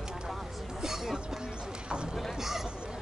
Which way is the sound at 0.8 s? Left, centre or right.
Centre.